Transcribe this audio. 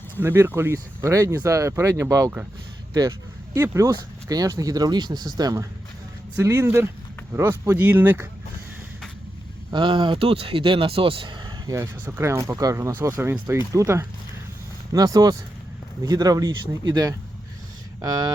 Набір коліс, передня балка теж. І плюс, звісно, гідравлічна система. Циліндр, розподільник. Тут іде насос. Я зараз окремо покажу насос, а він стоїть тут. Насос гідравлічний іде.